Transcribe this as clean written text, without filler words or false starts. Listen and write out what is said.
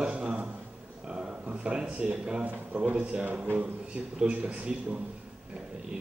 Конференція, яка проводиться в всіх куточках світу. І